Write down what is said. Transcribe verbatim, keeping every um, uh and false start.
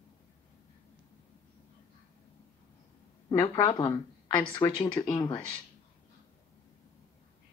No problem, I'm switching to English.